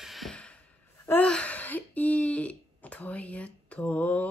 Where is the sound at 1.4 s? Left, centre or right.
Left.